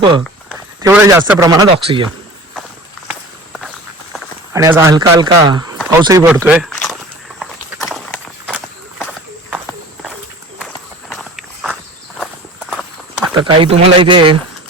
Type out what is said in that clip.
तेवढं जास्त प्रमाणात ऑक्सिजन. आणि आता हलका हलका पाऊसही पडतोय. आता काही तुम्हाला इथे.